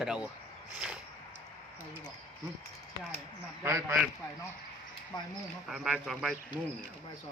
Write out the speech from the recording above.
สะเดา ไปอยู่บ่ ยายนัด ไป ไป ไปเนาะ บ่ายโมงเนาะ บ่าย 2 บ่ายโมงเนี่ย บ่าย 2